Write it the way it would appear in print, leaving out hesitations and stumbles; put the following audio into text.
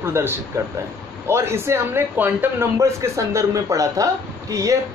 प्रदर्शित करता है। और इसे हमने क्वांटम नंबर्स के संदर्भ में पढ़ा था कि यह